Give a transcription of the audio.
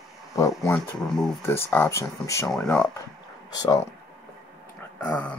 but want to remove this option from showing up. So